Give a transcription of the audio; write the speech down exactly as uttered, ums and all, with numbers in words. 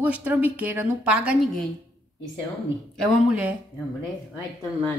Duas trambiqueiras, não paga ninguém. Isso é homem? É uma mulher. É uma mulher? Vai tomar.